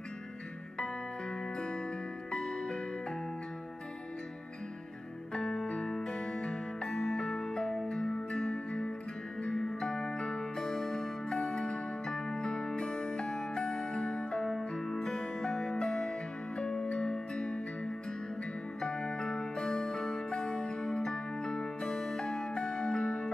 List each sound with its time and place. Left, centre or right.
2.3 s music: centre
5.3 s music: centre